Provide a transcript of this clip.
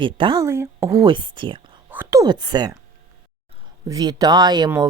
Вітали гості. Хто це? Вітаємо.